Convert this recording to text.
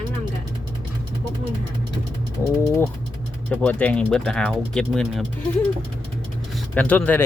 งนำกะ65,000 โอ้เฉพาะแต่งนี่เบิด5 6 7 หมื่นครับ กันชนใส่ได้